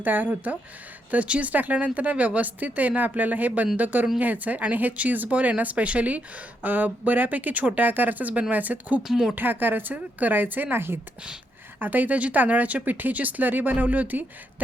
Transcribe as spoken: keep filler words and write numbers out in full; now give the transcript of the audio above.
तयार होतं. तर चीज टाकल्यानंतर ना व्यवस्थित आहे ना आपल्याला हे बंद करून घ्यायचं आहे. आणि हे चीज बॉल आहे ना स्पेशली बऱ्यापैकी छोट्या आकाराचेच बनवायचे आहेत, खूप मोठ्या आकाराचे करायचे नाहीत. आता इथं जी तांदळाच्या पिठीची स्लरी बनवली होती.